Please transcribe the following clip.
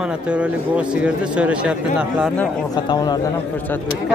Mana 4 oylik bo'g'iz sigirni so'rashyapti narxlarni, orqa tomonlaridan ham ko'rsatib o'tgan.